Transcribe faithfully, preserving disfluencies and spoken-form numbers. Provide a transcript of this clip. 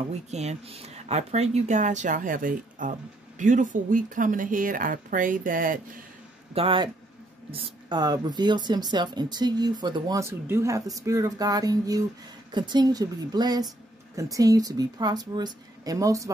Weekend. I pray you guys, y'all have a, a beautiful week coming ahead. I pray that God uh, reveals himself into you. For the ones who do have the Spirit of God in you, continue to be blessed, continue to be prosperous, and most of